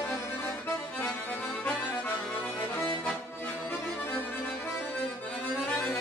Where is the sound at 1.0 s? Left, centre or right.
Centre.